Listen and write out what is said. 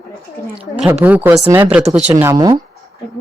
ప్రభువు కోసమే బ్రతుకుచున్నాము.